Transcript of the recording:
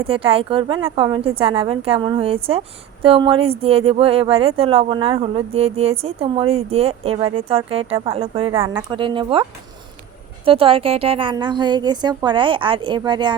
Try করবেন আর কমেন্টে জানাবেন কেমন হয়েছে। তো মরিচ দিয়ে দেবো এবারে। তো লবণ আর হলুদ দিয়ে দিয়েছি। তো মরিচ দিয়ে এবারে তরকারিটা ভালো করে রান্না করে নেব। তো তরকারিটা রান্না হয়ে গেছে পড়ায়। আর এবারে।